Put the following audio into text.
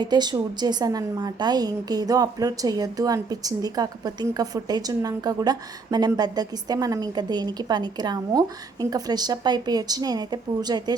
అయితే షూట్ చేశాను అనమాట. ఇంకేదో అప్లోడ్ చేయొద్దు అనిపించింది. కాకపోతే ఇంకా ఫుటేజ్ ఉన్నాక కూడా మనం బద్దకిస్తే మనం ఇంకా దేనికి పనికిరాము. ఇంకా ఫ్రెష్ అప్ అయిపోయి వచ్చి నేనైతే పూజ అయితే.